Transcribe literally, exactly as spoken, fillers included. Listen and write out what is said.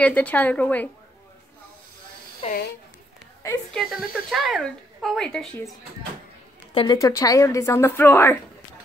Scared the child away. Hey. I scared the little child. Oh wait, there she is. The little child is on the floor.